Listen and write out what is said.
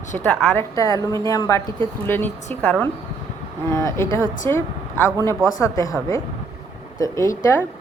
সেটা আরেকটা অ্যালুমিনিয়াম বাটিতে তুলে নিচ্ছি, কারণ এটা হচ্ছে আগুনে বসাতে হবে। তো এইটা।